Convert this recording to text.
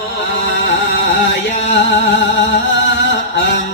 ยัง